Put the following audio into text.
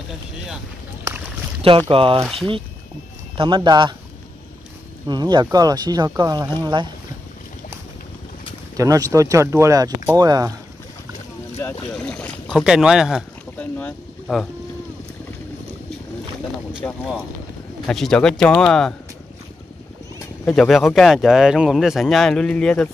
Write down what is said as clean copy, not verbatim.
Cho có xí tham đa. Ừ, giờ có là xí cho có là hắn lấy. Cho nó chỉ tôi cho đua là chỉ bố là. Không cái nói là hả? Không cái nói. Ờ. Hả chỉ cho cái cho à. Cái chỗ bây giờ không cái cho trong ngồm để sản nha luôn lia.